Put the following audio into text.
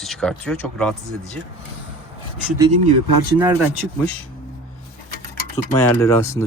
Çıkartıyor. Çok rahatsız edici. Şu dediğim gibi parça nereden çıkmış? Tutma yerleri aslında.